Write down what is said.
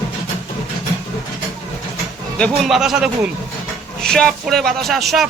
দেখুন বাতাসা দেখুন, সব পড়ে বাতাসা সব।